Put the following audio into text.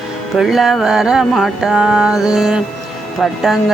பிள்ளை வர மாட்டாது. பட்டங்கள்.